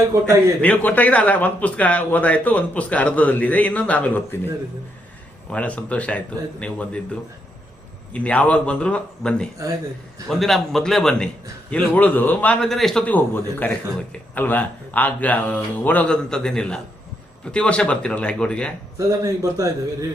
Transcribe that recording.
ಕೊಟ್ಟಾಗೆ. ನೀವು ಕೊಟ್ಟಾಗಿದೆ. ಅದ ಒಂದು ಪುಸ್ತಕ ಓದಾಯ್ತು, ಒಂದು ಪುಸ್ತಕ ಅರ್ಧದಲ್ಲಿದೆ, ಇನ್ನೊಂದು ಆಮೇಲೆ ಓದ್ತೀನಿ. ಸರಿ ಸರಿ. ಬಹಳ ಸಂತೋಷ ಆಯಿತು ನೀವು ಬಂದಿದ್ದು. ಇನ್ನು ಯಾವಾಗ ಬಂದರೂ ಬನ್ನಿ. ಆಯ್ತಾಯ್ತು. ಒಂದಿನ ಮೊದಲೇ ಬನ್ನಿ, ಇಲ್ಲಿ ಉಳಿದು ಮಾರನೇ ದಿನ ಎಷ್ಟೊತ್ತಿಗೆ ಹೋಗ್ಬೋದು ನೀವು ಕಾರ್ಯಕ್ರಮಕ್ಕೆ, ಅಲ್ವಾ? ಆಗ ಓಡೋಗೋದಂಥದ್ದೇನಿಲ್ಲ. ಪ್ರತಿ ವರ್ಷ ಬರ್ತೀರಲ್ಲ ಹೆಗ್ಗೋಡಿಗೆ? ಸಾಧಾರಣ ಈಗ ಬರ್ತಾ ಇದ್ದೇವೆ.